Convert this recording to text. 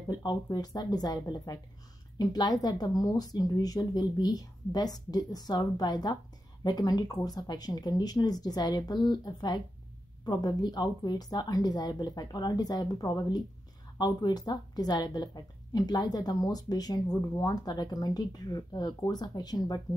Outweighs the desirable effect. Implies that the most individual will be best served by the recommended course of action. Conditional is desirable effect probably outweighs the undesirable effect, or undesirable probably outweighs the desirable effect. Implies that the most patient would want the recommended course of action but